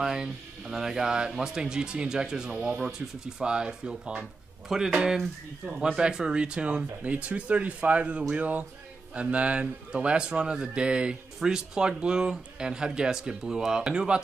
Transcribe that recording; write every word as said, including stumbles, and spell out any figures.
And then I got Mustang G T injectors and a Walbro two fifty-five fuel pump. Put it in, went back for a retune, made two thirty-five to the wheel, and then the last run of the day, freeze plug blew and head gasket blew up. I knew about